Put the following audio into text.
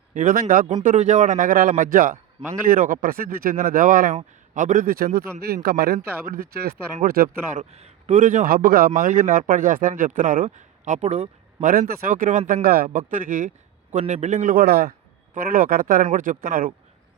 ఈ విధంగా గుంటూరు విజయవాడ నగరాల మధ్య మంగళగిరి ఒక ప్రసిద్ధి చెందిన దేవాలయం అభివృద్ధి చెందుతుంది. ఇంకా మరింత అభివృద్ధి చేస్తారని కూడా చెప్తున్నారు. టూరిజం హబ్గా మంగళగిరిని ఏర్పాటు చేస్తారని చెప్తున్నారు. అప్పుడు మరింత సౌకర్యవంతంగా భక్తులకి కొన్ని బిల్డింగ్లు కూడా త్వరలో కడతారని కూడా చెప్తున్నారు.